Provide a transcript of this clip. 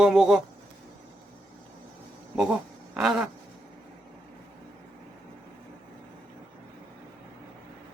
먹어. 먹어. 아가.